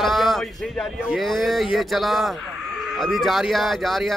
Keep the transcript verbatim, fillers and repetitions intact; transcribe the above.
ये ये चला, अभी जा रहा है, जा रहा है।